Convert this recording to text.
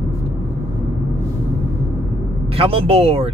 Come aboard.